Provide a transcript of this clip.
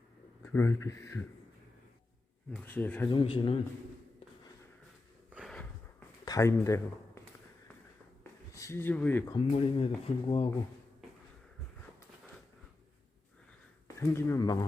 드라이비스. 역시 세종시는 다 임대요. CGV 건물임에도 불구하고 생기면 망하고.